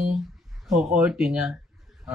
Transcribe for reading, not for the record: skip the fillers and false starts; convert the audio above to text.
kukorte niya.